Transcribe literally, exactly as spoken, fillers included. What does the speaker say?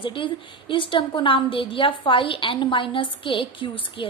It is. इस term को नाम दे दिया phi n minus k q square.